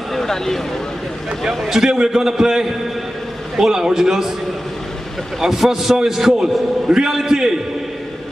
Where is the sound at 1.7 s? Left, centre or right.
Centre.